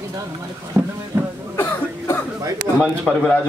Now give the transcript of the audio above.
मंच पर विराजमान।